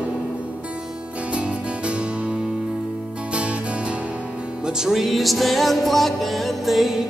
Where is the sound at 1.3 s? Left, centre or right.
Right.